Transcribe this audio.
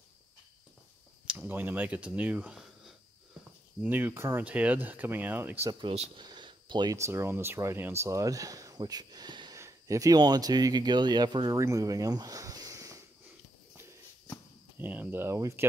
I'm going to make it the new current head coming out, except for those plates that are on this right hand side, which if you wanted to, you could go the effort of removing them. And we've kept